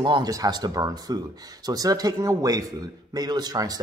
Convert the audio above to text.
Long just has to burn food. So instead of taking away food, maybe let's try and